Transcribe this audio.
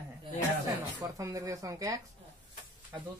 है ना? प्रथम निर्देशांक x और।